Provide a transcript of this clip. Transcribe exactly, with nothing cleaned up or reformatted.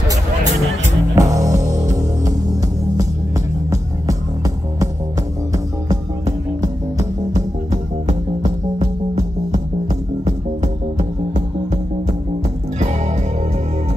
(no speech)